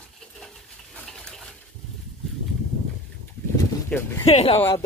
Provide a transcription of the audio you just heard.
La voy a